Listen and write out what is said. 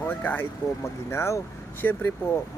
Kahit po maginaw. Siyempre po,